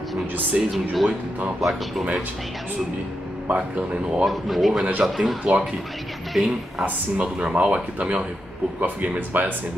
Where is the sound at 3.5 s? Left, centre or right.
Right.